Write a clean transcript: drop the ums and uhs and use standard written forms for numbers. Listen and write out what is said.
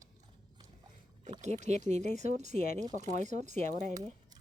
ไปเก็บเห็ดนี่ได้โซนเสียเด้บักหอยโซนเสียบ่ได้เด้